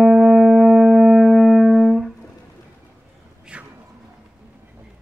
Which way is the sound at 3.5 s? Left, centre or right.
Centre.